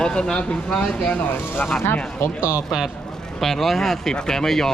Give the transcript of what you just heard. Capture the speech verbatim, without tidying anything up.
โฆษณาสินค้าให้แกหน่อย รหัสเนี่ย ผมต่อแปดแปดร้อยห้าสิบแกไม่ยอม